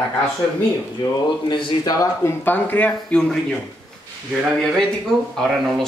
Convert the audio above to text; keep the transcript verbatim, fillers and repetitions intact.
Fracaso el mío. Yo necesitaba un páncreas y un riñón. Yo era diabético, ahora no lo